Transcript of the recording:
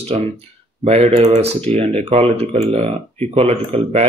Biodiversity and ecological balance.